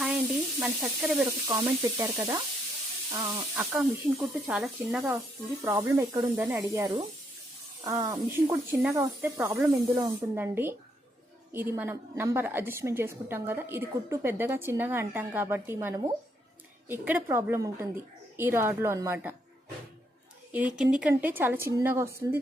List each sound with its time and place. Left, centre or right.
0.6 s speech: centre
1.5 s a woman's voice: centre
3.5 s a woman's voice: centre
20.5 s a woman's voice: centre